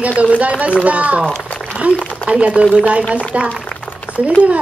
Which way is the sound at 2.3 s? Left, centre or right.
Right.